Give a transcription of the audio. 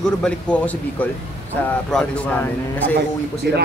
Siguro balik po ako sa Bicol, sa province namin. Kasi uwi po sila.